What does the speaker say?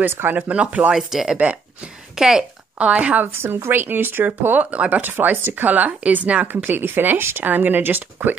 Has kind of monopolised it a bit. Okay, I have some great news to report that my Butterflies to Colour is now completely finished, and I'm going to just quickly